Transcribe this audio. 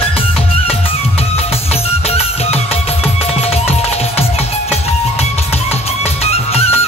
(no speech)